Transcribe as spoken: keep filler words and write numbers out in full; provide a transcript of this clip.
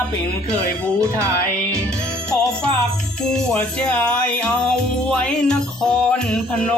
เป็นเคยผู้ไทย ขอฝากหัวใจเอาไว้นครพน